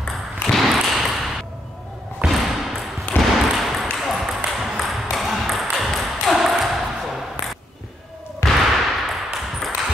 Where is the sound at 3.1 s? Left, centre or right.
Left.